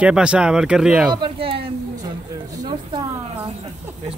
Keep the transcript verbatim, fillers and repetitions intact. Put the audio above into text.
Què passa? Per què rieu? No, perquè no està.